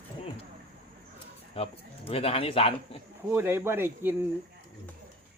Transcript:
ครับเป็นอาหารอีสาน ผู้ใดบ่ได้กิน